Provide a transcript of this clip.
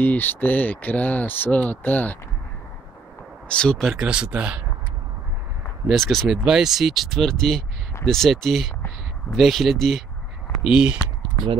Вижте красота! Супер красота! Днеска сме 24.10.2012.